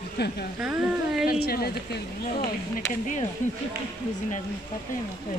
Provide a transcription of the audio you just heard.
هاي. على هذاك ال vlog اللي كنا كنديرو. كوزينة عند فاطمة.